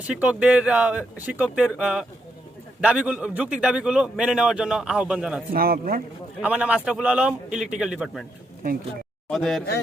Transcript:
শিক্ষকদের দাবিগুলো, যৌক্তিক দাবিগুলো মেনে নেওয়ার জন্য আহ্বান জানাচ্ছি। নাম আপনার? আমার নাম Ashraful Alam, electrical department. Thank you. আমাদের।